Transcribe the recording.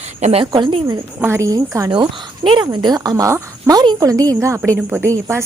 நம்ம குழந்தை மாறியும் காணோம். நேராக வந்து ஆமாம் மாரியும் குழந்தை எங்க அப்படின்னும் போது, எப்பா.